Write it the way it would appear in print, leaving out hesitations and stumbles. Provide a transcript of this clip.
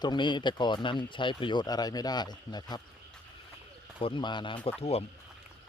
ตรงนี้แต่ก่อนนั้นใช้ประโยชน์อะไรไม่ได้นะครับ ฝนมาน้ำก็ท่วม